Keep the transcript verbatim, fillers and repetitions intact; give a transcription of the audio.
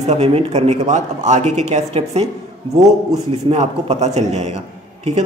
का पेमेंट करने के बाद अब आगे के क्या स्टेप्स हैं वो उस लिस्ट में आपको पता चल जाएगा, ठीक है।